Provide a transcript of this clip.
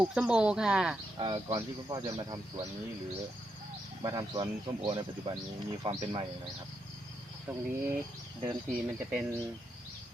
ลูกส้มโอค่ะ ก่อนที่คุณพ่อจะมาทำสวนนี้หรือ มาทำสวนส้มโอในปัจจุบันนี้มีความเป็นมาอย่างไรครับ ตรงนี้เดิมทีมันจะเป็น